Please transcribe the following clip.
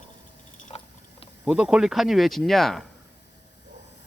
보더콜리 칸이 왜 짖냐?